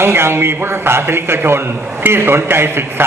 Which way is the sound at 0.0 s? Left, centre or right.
Right.